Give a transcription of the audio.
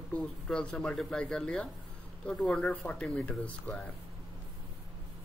12 से मल्टीप्लाई कर लिया तो 240 मीटर स्क्वायर।